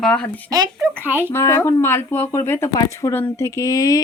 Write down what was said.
বাবা হাত দিস না। একটু খাই। মা এখন মালপোয়া করবে, তো পাঁচফোড়ন থেকে।